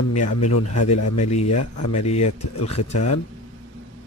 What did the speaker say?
يعملون هذه العملية، عملية الختان.